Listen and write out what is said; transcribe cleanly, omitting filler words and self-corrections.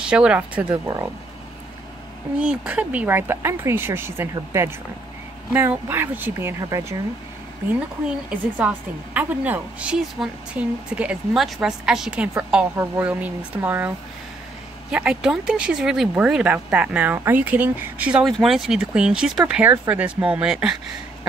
Show it off to the world. You could be right, but I'm pretty sure she's in her bedroom. Mel, why would she be in her bedroom? Being the queen is exhausting. I would know. She's wanting to get as much rest as she can for all her royal meetings tomorrow. Yeah, I don't think she's really worried about that, Mel. Are you kidding? She's always wanted to be the queen. She's prepared for this moment.